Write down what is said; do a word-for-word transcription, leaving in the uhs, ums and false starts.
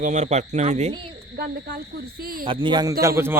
కుమారి పట్టణం ఇది. గంధకాలు కురిసి అగ్ని గంధకాలు కొంచెం.